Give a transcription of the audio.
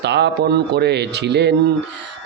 স্থাপন করেছিলেন।